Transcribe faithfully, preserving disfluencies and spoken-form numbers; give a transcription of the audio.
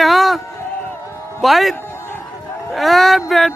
हाँ भाई, ए बेटा।